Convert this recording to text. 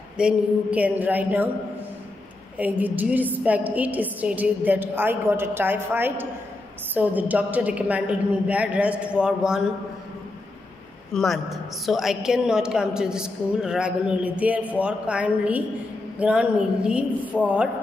Then you can write down, with due respect, it is stated that I got a typhoid, so the doctor recommended me bed rest for 1 month. So I cannot come to the school regularly. Therefore, kindly grant me leave for